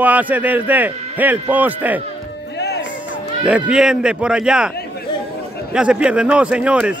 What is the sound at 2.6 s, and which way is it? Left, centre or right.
Music, left.